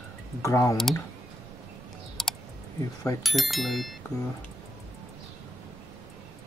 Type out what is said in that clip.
Ground. If I check like.